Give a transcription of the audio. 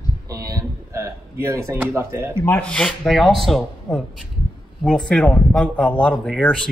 And do you have anything you'd like to add? You might. They also will fit on a lot of the air